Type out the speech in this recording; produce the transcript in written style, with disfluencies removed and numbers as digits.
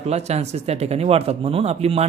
आपला चान्सेस त्या ठिकाणी वाढतात. म्हणून आपली मान.